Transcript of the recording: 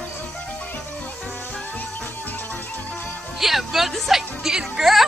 Yeah, bro, this how you get it, girl.